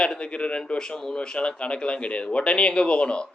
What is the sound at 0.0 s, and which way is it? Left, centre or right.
Speech, left.